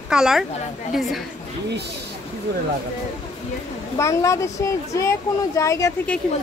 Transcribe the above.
Colour design বাংলাদেশের যে কোনো জায়গা থেকে।